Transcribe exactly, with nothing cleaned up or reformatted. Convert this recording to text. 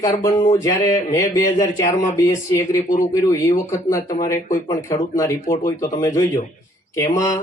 કાર્બનનું જ્યારે મેં બે હજાર ચારમાં બીએસસી એગ્રી પૂરું કર્યું, એ વખતના તમારે કોઈ પણ ખેડૂતના રિપોર્ટ હોય તો તમે જોઈજો કે એમાં.